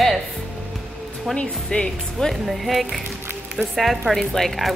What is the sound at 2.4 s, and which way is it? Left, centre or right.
Speech, centre.